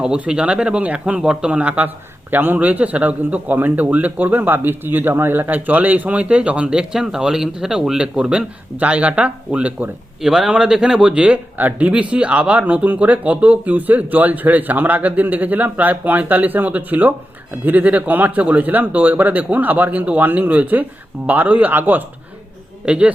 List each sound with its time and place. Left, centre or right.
0.0 s a man's voice: centre
10.2 s a man's voice: centre; by 22.0 s right
22.9 s speech: centre